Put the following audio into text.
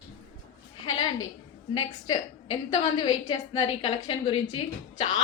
Hello అండి, next ఎంతమంది wait చేస్తున్నారు ఈ కలెక్షన్ గురించి? చాలా.